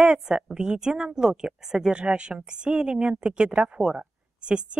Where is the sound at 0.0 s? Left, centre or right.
Centre.